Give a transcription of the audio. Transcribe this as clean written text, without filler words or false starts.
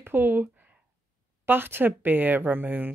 Maple Butterbeer Ramune